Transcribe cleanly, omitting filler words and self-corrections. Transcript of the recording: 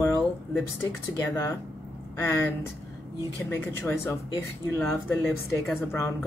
Whirl lipstick together, and you can make a choice of if you love the lipstick as a brown